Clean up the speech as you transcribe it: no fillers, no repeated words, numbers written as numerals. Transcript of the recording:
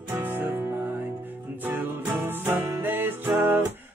Peace of mind until your Sunday's child.